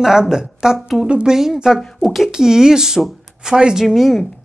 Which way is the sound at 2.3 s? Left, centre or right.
Centre.